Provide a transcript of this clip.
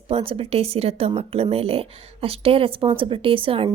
Responsibilities ಇರುತ್ತೋ ಮಕ್ಕಳ ಮೇಲೆ, ಅಷ್ಟೇ ರೆಸ್ಪಾನ್ಸಿಬಿಲಿಟೀಸು.